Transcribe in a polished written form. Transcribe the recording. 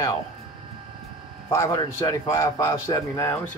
Now, 575, 579. Let me see.